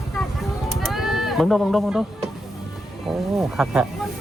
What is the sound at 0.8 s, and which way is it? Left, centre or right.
Sheep, centre.